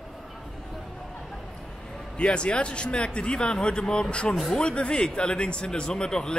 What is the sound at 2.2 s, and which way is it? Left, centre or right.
Speech, left.